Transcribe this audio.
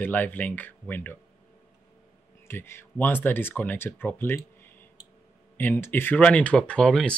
the LiveLink window. Okay, once that is connected properly, and if you run into a problem, it's